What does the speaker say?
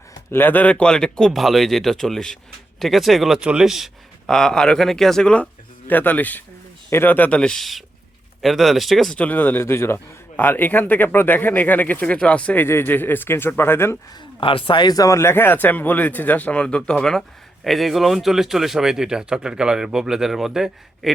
লেদারের কোয়ালিটি খুব ভালো। এই যে এটা 40, ঠিক আছে, এগুলো 40। আর ওখানে কি আছে? এগুলো 43, এটাও 43, এটা 43, ঠিক আছে, 40 43 দুই জোড়া। আর এখান থেকে আপনারা দেখেন, এখানে কিছু কিছু আছে, এই যে স্ক্রিনশট পাঠাই দেন। আর সাইজ আমার লেখাই আছে, আমি বলে দিচ্ছি, জাস্ট আমার ধরতে হবে না। এই যে এগুলো 39 40 হবে, এই দুইটা চকলেট কালারের বোব লেদারের মধ্যে। এই।